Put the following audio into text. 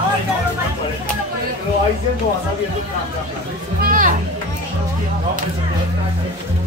Lo va diciendo, va saliendo.